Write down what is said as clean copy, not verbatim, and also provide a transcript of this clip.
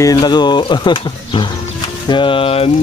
Lako. Yan.